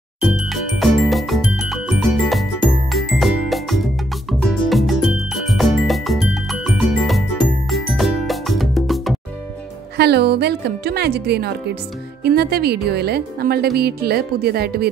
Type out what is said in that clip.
Hello, welcome to Magic Green Orchids. ഇന്നത്തെ വീഡിയോയിൽ നമ്മളുടെ വീട്ടിൽ പുതിയതായിട്ട്